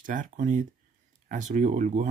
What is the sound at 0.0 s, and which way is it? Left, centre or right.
Speech, right.